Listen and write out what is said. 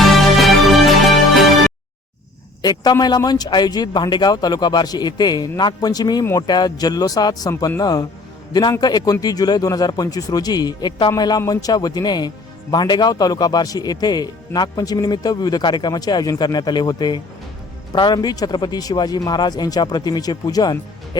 एकता महिला मंच आयोजित भांडेगाव, तालुका बार्शी येथे नागपंचमी मोठ्या जल्लोषात संपन्न. दिनांक 29 जुलै 2025 रोजी एकता महिला मंचच्या वतीने भांडेगाव, तालुका बार्शी येथे नागपंचमीनिमित्त विविध कार्यक्रमाचे आयोजन करण्यात आले होते. प्रारंभी छत्रपती शिवाजी महाराज यांच्या प्रतिमेचे पूजन.